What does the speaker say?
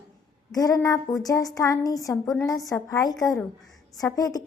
ઘરના પૂજા સ્થાનની સંપૂર્ણ સફાઈ કરો. સફેદ.